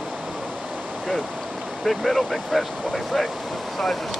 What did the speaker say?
Good. Big middle, big fish, that's what they say. Size is.